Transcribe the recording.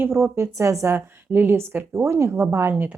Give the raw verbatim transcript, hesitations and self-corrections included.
Європі. Це за Ліліт в Скорпіоні, глобальний.